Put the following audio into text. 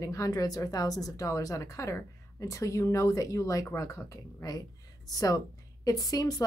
Hundreds or thousands of dollars on a cutter until you know that you like rug hooking, right? So it seems